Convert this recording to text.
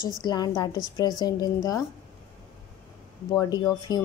Gland that is present in the body of human.